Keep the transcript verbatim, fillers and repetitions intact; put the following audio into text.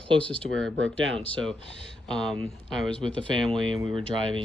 Closest to where it broke down. So um, I was with the family and we were driving.